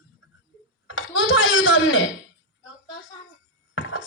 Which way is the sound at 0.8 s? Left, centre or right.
Left.